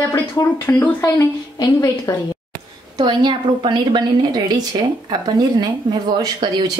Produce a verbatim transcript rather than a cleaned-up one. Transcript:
આપણે થોડું ઠંડુ થાય ને એની વેઇટ કરીએ. તો અહીંયા આપણું પનીર બનીને રેડી છે. આ પનીરને મેં વોશ કર્યું છે.